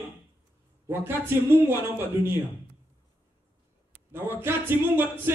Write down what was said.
Wakati Mungu anaumba dunia na wakati Mungu anasema.